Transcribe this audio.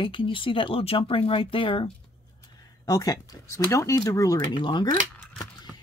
Can you see that little jump ring right there? Okay, so we don't need the ruler any longer.